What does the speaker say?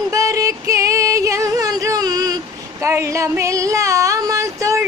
அன்பருக்கே என்றும் கள்ளமில்லாமல்.